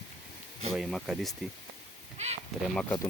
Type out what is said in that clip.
हे बघा, ही मका दिसती. तर या मकातून.